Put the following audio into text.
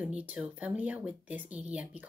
You need to familiar with this idiom.